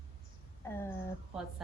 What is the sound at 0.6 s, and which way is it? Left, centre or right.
Speech, centre.